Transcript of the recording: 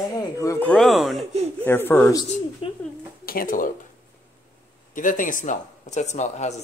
Hey, who have grown their first cantaloupe. Give that thing a smell. What's that smell? How's it